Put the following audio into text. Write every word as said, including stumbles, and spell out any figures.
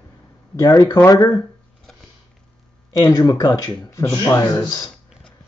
Gary Carter, Andrew McCutchen for the Jesus. Pirates.